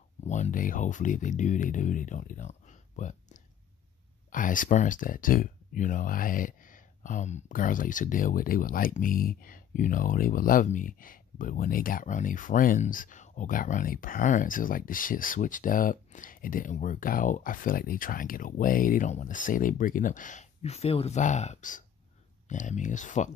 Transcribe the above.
One day, hopefully, if they do, they do. They don't, they don't. But I experienced that too. You know, I had girls I used to deal with. They would like me. You know, they would love me. But when they got around their friends or got around their parents, it's like the shit switched up. It didn't work out. I feel like they try and get away. They don't want to say they breaking up. You feel the vibes. You know what I mean? It's fucked.